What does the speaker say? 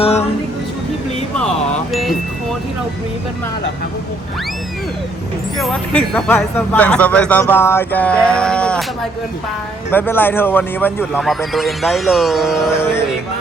ง นี่คือชุดที่ brief หรอ dress code ที่เรา brief กันมาเหรอคะคุณภูเขา เชื่อว่าแต่งสบายสบาย แต่งสบายสบายๆแก แกวันนี้มันก็สบายเกินไป ไม่เป็นไรเธอวันนี้วันหยุดเรามาเป็นตัวเองได้เลย